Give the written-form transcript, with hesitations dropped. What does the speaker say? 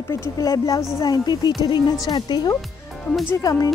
Particular blouse design पे video देखना चाहते हो तो मुझे कमेंट।